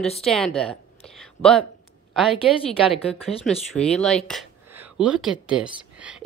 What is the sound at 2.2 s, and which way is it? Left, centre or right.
A woman's voice, centre.